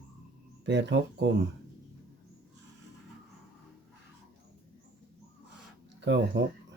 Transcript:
86 กลม 96